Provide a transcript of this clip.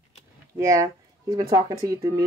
Yeah, he's been talking to you through music.